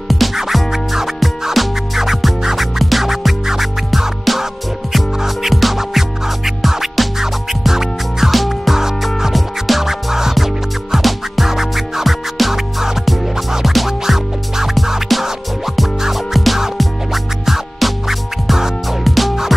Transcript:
(no speech)